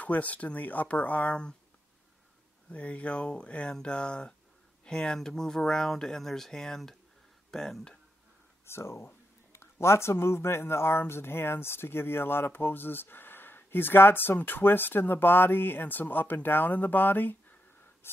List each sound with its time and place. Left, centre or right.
0.0 s speech: left
2.7 s speech: left
8.6 s speech: left
18.0 s crow: left